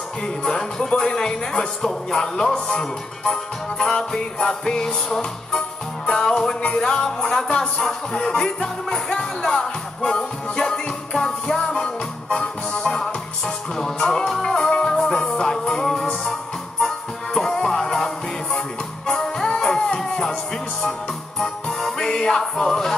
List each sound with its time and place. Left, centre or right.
0.4 s speech: centre
4.4 s music: centre
6.8 s speech: centre
7.8 s music: centre
21.4 s music: centre